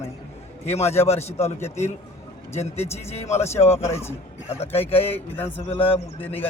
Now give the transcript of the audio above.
नाही. हे माझ्या बार्शी तालुक्यातील जनतेची जी मला सेवा करायची, आता काही काही विधानसभेला मुद्दे निघाले.